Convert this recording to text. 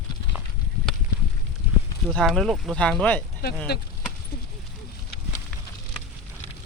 ดูทางด้วยลูก ดูทางด้วย ตึกตึก